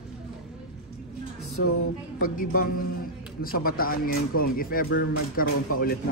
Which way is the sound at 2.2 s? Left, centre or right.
Left.